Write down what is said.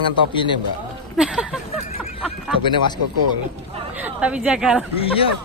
Dengan topi ini, Mbak. Topi ini Mas Koko. Tapi jagal. Iya.